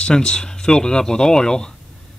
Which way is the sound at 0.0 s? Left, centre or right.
Left.